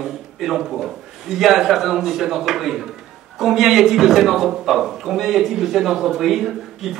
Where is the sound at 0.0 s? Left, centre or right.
Centre.